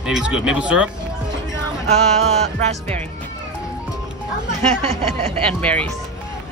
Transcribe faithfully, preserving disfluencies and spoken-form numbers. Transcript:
Maybe it's good. Maple syrup? Uh, raspberry. And berries.